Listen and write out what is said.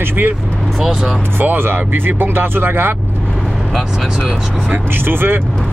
Spiel? Forza. Forza. Wie viele Punkte hast du da gehabt? Was meinst du, Stufe? Stufe?